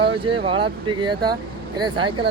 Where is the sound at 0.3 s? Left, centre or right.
Centre.